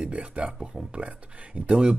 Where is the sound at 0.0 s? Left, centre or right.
Right.